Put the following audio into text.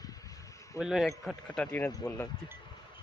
ઓલો એક ખટખટાટી નથી બોલાવતી.